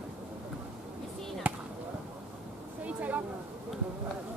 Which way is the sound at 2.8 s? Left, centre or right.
Right.